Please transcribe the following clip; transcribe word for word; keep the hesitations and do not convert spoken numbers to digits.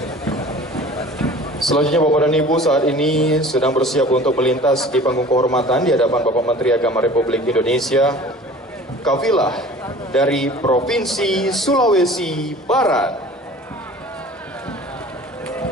Selanjutnya Bapak dan Ibu, saat ini sedang bersiap untuk melintas di panggung kehormatan di hadapan Bapak Menteri Agama Republik Indonesia, kafilah dari Provinsi Sulawesi Barat.